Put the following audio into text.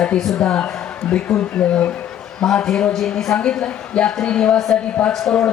सुद्धा भिक्खू महाथेरोजींनी सांगितलं, यात्री निवासासाठी 5 करोड.